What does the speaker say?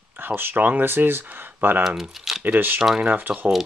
how strong this is, but it is strong enough to hold.